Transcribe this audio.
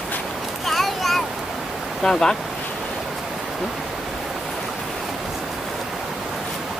Sao con?